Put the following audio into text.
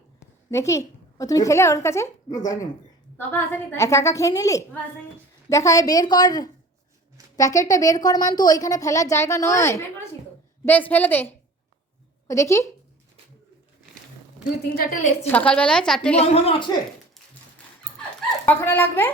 দেখি, ও তুমি খেলে ওর কাছে? না, দেয়নি আমাকে। বাবা আসেনি তাই। একা একা খেয়ে নিলি? বাবা আসেনি। দেখায়, বের কর প্যাকেটটা, বের কর মান্তু, ওইখানে ফেলার জায়গা নয়। বের করেছি তো। বেশ, ফেলে দে। ও দেখি। দুই তিন চারটে লেসছি। সকালবেলায় চারটে আছে। কখানা লাগবে?